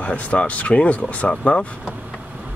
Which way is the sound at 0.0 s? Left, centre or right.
Left.